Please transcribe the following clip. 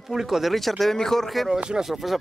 Público de Richard TV, mi Jorge. Es una sorpresa.